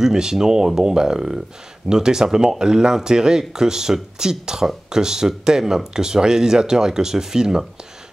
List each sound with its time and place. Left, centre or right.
0.0 s speech: centre